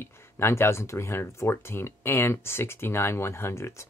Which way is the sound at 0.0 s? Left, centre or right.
Left.